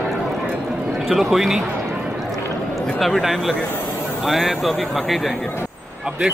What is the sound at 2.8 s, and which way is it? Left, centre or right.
Speech, centre.